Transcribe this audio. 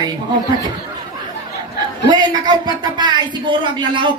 Makaupat. Wen, makaupat ta pay, siguro aglalaok.